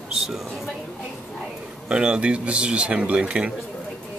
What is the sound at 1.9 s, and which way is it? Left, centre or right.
Speech, centre.